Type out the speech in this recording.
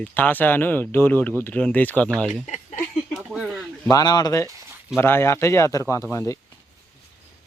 తాసాను డోలు ఒకటి రెండు తెచ్చుకొద్దాం. అది బాగానే ఉంటుంది. మరి అట్టే చేస్తారు కొంతమంది.